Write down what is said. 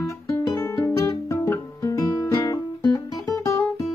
(no speech)